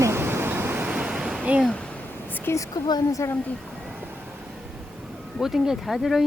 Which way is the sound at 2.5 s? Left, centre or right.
Left.